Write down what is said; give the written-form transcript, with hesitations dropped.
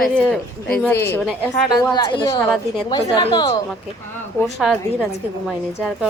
ঘুমাচ্ছে, মানে ও আজকে সারাদিন এত জ্বালিয়েছে আমাকে, ও সারাদিন আজকে ঘুমায়নি, যার কারণে।